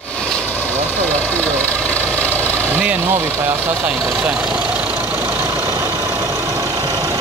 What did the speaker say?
Nije novi, pa ja sastavim to sve.